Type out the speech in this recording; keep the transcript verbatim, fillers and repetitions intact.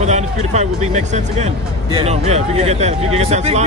The undisputed fight would be make sense again. Yeah. You know, yeah. If you could get that, if you could get that slot.